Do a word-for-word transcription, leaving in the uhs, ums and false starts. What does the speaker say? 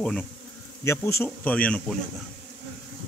O no? ¿Ya puso? Todavía no pone acá.